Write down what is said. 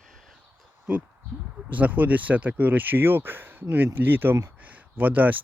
Тут знаходиться такий ручійок, ну, він літом вода.